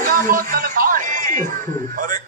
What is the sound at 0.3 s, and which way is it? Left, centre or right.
Music, right.